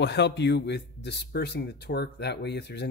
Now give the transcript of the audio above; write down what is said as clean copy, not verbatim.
Will help you with dispersing the torque. That way, if there's any